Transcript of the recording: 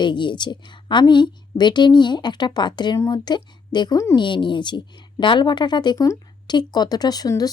গিয়েছে। আমি বেটে নিয়ে একটা পাত্রের মধ্যে দেখুন নিয়ে নিয়েছি। ডাল বাটাটা দেখুন ঠিক কতটা সুন্দর।